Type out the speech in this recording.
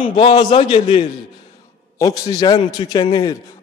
Boğaza gelir. Oksijen tükenir.